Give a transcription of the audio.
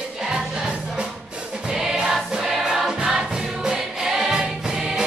At the zone. Today I swear I'm not doing anything.